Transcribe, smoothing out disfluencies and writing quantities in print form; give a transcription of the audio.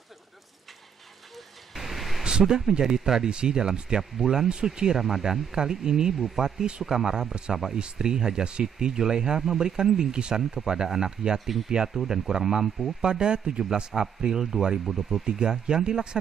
Sudah menjadi tradisi dalam setiap bulan suci Ramadan, kali ini Bupati Sukamara bersama istri Haja Siti Julaiha memberikan bingkisan kepada anak yatim piatu dan kurang mampu pada 17 April 2023 yang dilaksanakan.